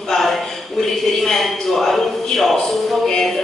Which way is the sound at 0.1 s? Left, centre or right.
Centre.